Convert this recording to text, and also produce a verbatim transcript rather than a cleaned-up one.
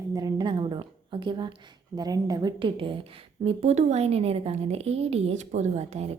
இந்த ரெண்டை நாங்கள் விடுவோம், ஓகேவா? இந்த ரெண்டை விட்டுட்டு மீ பொதுவாக என்ன இருக்காங்க? இந்த ஏடிஹெச் பொதுவாக தான் இருக்குது.